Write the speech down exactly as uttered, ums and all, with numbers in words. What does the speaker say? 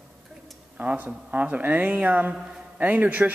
Great. Awesome, awesome. And any um, any nutrition.